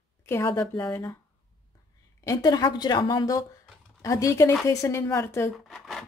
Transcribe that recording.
Okay, hadda bilaabina. Intan waxaa ku jira amandel. Haddii kanayt haysanin, maaragta.